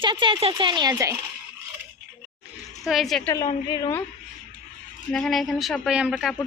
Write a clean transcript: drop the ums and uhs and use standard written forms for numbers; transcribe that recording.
চাচা চাচা নিয়ে যায়। তো এই যে একটা লন্ড্রি রুম, দেখেন এখানে সবাই আমরা কাপড়।